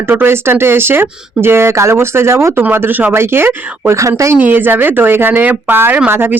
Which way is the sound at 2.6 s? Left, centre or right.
Right.